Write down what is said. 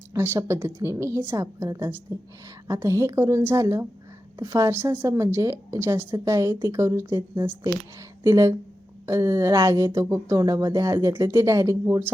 अशा पद्धतीने मी हे साफ करत असते. आता हे करून झालं तर फारसं असं म्हणजे जास्त काय ते करूच देत नसते. तिला राग येतो खूप, तोंडामध्ये हात घातले ते डायरेक्ट बोट.